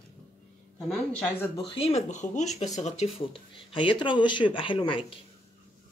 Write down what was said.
تمام. مش عايزه تبخيه ما تبخيهوش، بس غطيه بفوطه، هيطرى ووشه يبقى حلو معاكي.